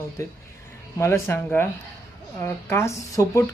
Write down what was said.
होते. मला सांगा, का सपोर्ट?